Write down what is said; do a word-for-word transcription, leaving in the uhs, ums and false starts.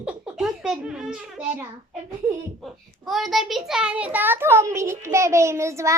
Gök dedim yanlış. Zera. Burada bir tane daha tombilik bebeğimiz var.